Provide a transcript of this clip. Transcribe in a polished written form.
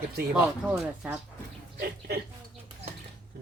FC บอกโทรศัพท์